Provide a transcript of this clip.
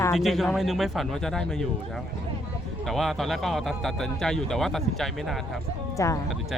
จริงๆก็ไม่นึกไม่ฝันว่าจะได้มาอยู่ครับ แต่ว่าตอนแรกก็ตัดสินใจอยู่แต่ว่าตัดสินใจไม่นานครับ จ้ะ ตัดสินใจ